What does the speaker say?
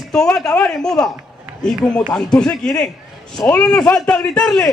Esto va a acabar en boda. Y como tanto se quieren, solo nos falta gritarle.